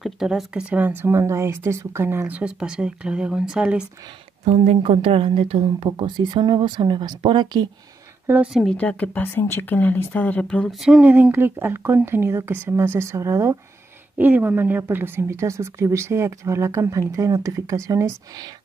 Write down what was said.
Suscriptoras que se van sumando a este su canal, su espacio de Claudia González, donde encontrarán de todo un poco. Si son nuevos o nuevas por aquí, los invito a que pasen, chequen la lista de reproducción, le den clic al contenido que sea más de su agrado. Y de igual manera, pues los invito a suscribirse y activar la campanita de notificaciones.